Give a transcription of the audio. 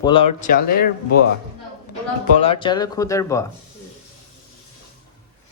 পোলাওর চালের বোয়া, পোলাওর চালের খুদের বোয়া।